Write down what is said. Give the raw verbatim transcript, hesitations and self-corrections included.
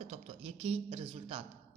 Тобто який результат.